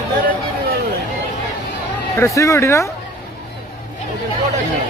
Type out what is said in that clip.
এটা সিকিউরিটি না?